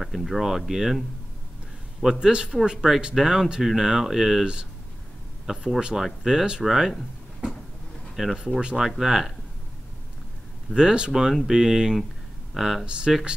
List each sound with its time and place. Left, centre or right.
0.0 s speech: centre
2.1 s speech: centre
8.2 s speech: centre
10.7 s speech: centre
12.8 s speech: centre